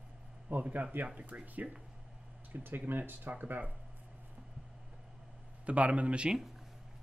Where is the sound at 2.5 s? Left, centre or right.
Right.